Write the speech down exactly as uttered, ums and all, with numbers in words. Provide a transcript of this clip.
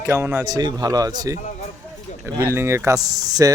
কেমন আছি? ভালো আছি। বিল্ডিং এর কাজ শেষ।